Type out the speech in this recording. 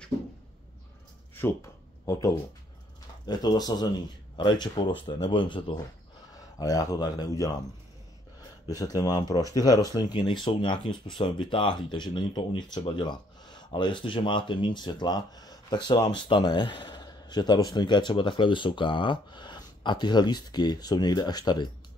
Šup, hotovo. Je to zasazený, rajče poroste, nebojím se toho. Ale já to tak neudělám. Vysvětlím vám proč. Tyhle rostlinky nejsou nějakým způsobem vytáhlý, takže není to u nich třeba dělat. Ale jestliže máte méně světla, tak se vám stane, že ta rostlinka je třeba takhle vysoká a tyhle lístky jsou někde až tady.